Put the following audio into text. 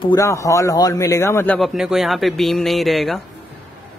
पूरा hall hall मिलेगा, मतलब अपने को यहाँ पे बीम नहीं रहेगा।